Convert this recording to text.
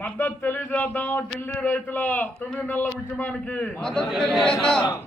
మద్దతు తెలియజేద్దాం ఢిల్లీ రైతుల 9 నెలల ఉద్యమానికి. మద్దతు తెలియజేద్దాం.